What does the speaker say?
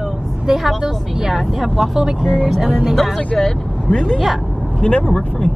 They have those, yeah, they have waffle makers, and then they have Those are good. Really? Yeah. They never worked for me.